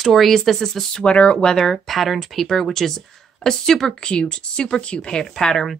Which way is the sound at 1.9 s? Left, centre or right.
Centre.